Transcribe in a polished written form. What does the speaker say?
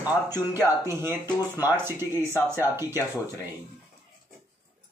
आप चुन के आती हैं तो स्मार्ट सिटी के हिसाब से आपकी क्या सोच रहेगी?